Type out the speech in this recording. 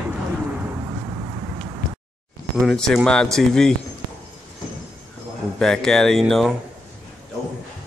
Lunatic Mob TV. We back at it, you know.